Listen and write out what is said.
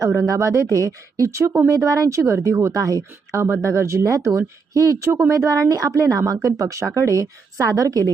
औरंगाबाद येथे इच्छुक उमेदवारांची गर्दी होत आहे. अहमदनगर जिल्ह्यातून ही इच्छुक उमेदवारांनी आपले नामांकन पक्षाकडे सादर केले.